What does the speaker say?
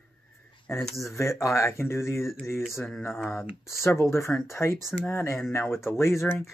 And it's I can do these in several different types in that, and now with the lasering.